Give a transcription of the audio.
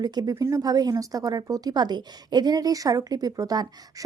বিভিন্নভাবে হেনস্থা করার প্রতিবাদে এদিনের এই স্মারকলিপি প্রদান।